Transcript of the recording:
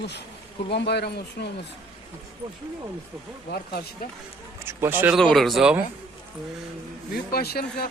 Kurban Bayramı olsun olmasın. Var karşıda. Küçük başlara da uğrarız abi. Büyük başlarımız.